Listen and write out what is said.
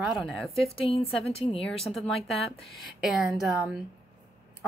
I don't know, 15, 17 years, something like that. And